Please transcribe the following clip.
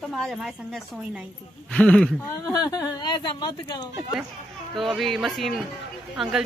तुम आज हमारे संग सोई नहीं थी। ऐसा मत कहो। तो अभी मशीन अंकल।